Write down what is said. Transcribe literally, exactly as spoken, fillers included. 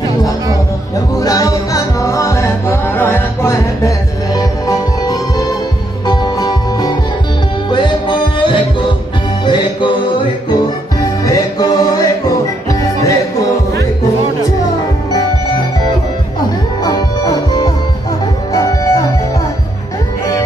Nyambura ũkanoe ngoro yakwa yendete. Wĩkũ wĩkũ wĩkũ wĩkũ wĩkũ wĩkũ wĩkũ wĩkũ.